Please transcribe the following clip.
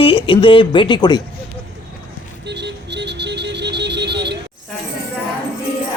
ಹಿಂದೆ ಭೇಟಿ ಕೊಡಿ.